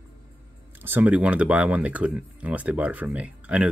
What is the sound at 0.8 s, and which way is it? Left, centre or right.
Speech, centre.